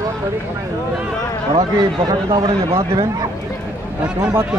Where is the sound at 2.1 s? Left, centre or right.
Right.